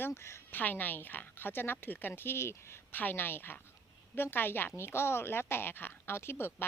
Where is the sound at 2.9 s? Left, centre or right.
Left.